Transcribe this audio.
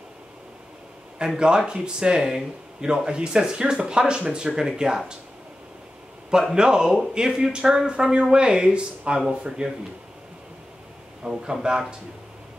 And God keeps saying, you know, he says, here's the punishments you're going to get. But no, if you turn from your ways, I will forgive you. I will come back to you.